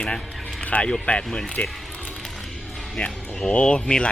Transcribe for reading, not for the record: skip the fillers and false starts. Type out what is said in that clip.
นะ ขายอยู่ 87,000เนี่ย โอ้โห มีหลาย